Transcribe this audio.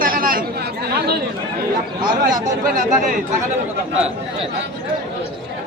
টাকা নাই।